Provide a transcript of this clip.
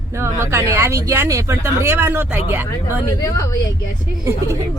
નવા મકાને આવી ગયા ને, પણ તમે રેવા નહોતા ગયા, બની રેવા વયા ગયા છે.